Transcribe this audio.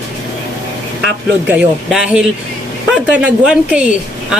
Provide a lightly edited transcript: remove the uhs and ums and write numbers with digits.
Upload kayo. Dahil pagka nag 1K